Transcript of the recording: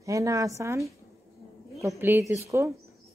है ना आसान? तो प्लीज़ इसको।